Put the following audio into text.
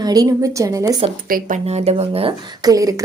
முன்னாடி நம்ம சேனலை சப்ஸ்கிரைப் பண்ணாதவங்க கீழே இருக்கிற